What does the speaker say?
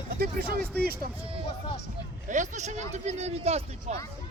А ти прийшов і стоїш там собі. Та ясно, що він тобі не віддасть той пас.